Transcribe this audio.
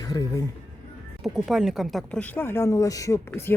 Гривень. По купальникам так пройшла, глянула, що з'явилося.